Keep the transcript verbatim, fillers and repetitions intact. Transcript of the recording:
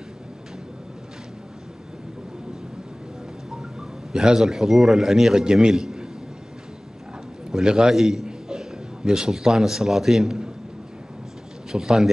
بهذا الحضور الأنيق الجميل ولقائي بسلطان السلاطين سلطان.